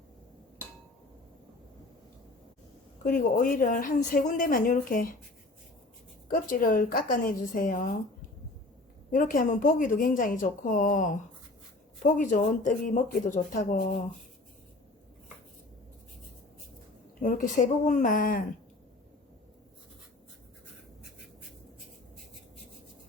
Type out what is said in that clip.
그리고 오이를 한 세 군데만 이렇게 껍질을 깎아내 주세요. 이렇게 하면 보기도 굉장히 좋고 보기 좋은 떡이 먹기도 좋다고. 이렇게 세 부분만.